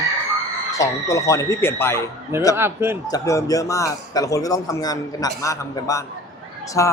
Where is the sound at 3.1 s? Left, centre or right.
Centre.